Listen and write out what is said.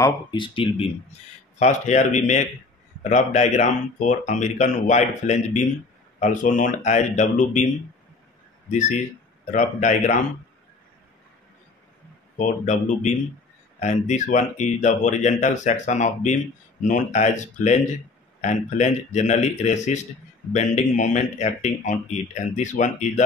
Of steel beam. First here we make rough diagram for American wide flange beam, also known as W beam. This is rough diagram for W beam, and this one is the horizontal section of beam known as flange, and flange generally resist bending moment acting on it, and this one is the